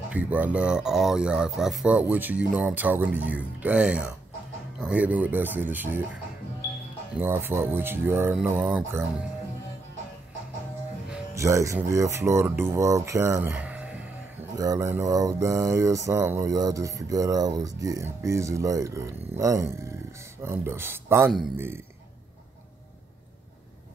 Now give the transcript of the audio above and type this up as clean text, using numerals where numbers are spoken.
People, I love all y'all. If I fuck with you, you know I'm talking to you. Damn. Don't hit me with that silly shit. You know I fuck with you. You already know I'm coming. Jacksonville, Florida, Duval County. Y'all ain't know I was down here or something. Y'all just forgot I was getting busy like the 90s. Understand me.